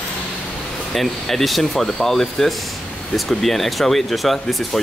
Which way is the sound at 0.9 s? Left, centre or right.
Centre.